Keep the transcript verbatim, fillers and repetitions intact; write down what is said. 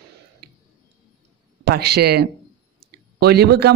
പക്ഷേ ഒലിവ്.